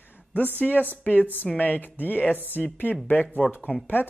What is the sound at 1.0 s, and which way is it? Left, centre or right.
A man's voice, left.